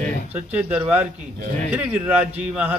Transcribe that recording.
सच्चे दरबार की, श्री गिरिराज जी महाराज।